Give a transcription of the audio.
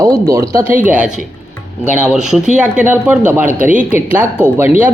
દોડતા થઈ ગયા છે. ઘણા વર્ષોથી આ કેનાલ પર દબાણ કરી કેટલાક કૌભાંડિયા.